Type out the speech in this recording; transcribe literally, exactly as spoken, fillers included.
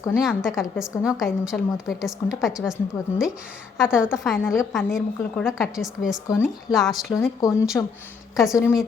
అంతా కలిపేసుకొని ఒక ఐదు నిమిషాలు మూత పెట్టేసుకుంటే పచ్చివాసన పోతుంది. ఆ తర్వాత ఫైనల్గా పన్నీర్ ముక్కలు కూడా కట్ చేసుకు వేసుకొని లాస్ట్లోనే కొంచెం కసూరి.